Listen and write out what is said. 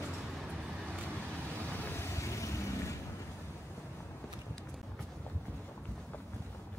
(no speech)